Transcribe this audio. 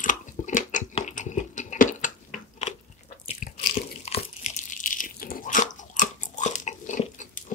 (no speech)